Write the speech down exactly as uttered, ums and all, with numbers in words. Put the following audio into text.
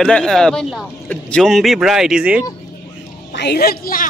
The, uh, Zombie bride, is it? Pirate lah.